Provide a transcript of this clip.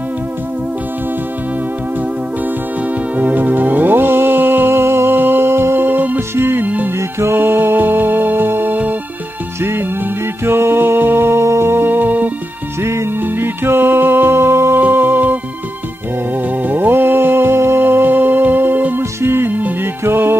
オウム真理教、真理教、真理教、オウム真理教。